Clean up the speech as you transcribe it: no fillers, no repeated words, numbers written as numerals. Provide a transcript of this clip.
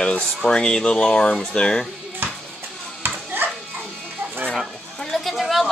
Got his springy little arms there. Look at the robot.